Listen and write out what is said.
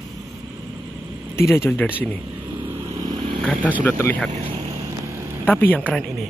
Tidak jauh dari sini, kereta sudah terlihat guys. Tapi yang keren ini,